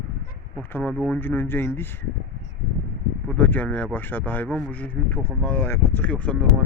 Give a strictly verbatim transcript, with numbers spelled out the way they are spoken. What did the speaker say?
Ortalama bir on gün önce indik. Burada gelmeye başladı hayvan. Bugün şimdi toxumları yapacaq. Yoksa normal.